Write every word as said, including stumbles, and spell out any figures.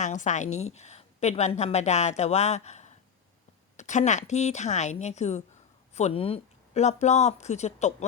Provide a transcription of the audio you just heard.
างสายนี้เป็นวันธรรมดาแต่ว่า ขณะที่ถ่ายเนี่ยคือ ฝนรอบๆคือจะตก